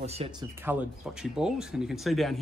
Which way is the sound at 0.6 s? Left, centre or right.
Centre.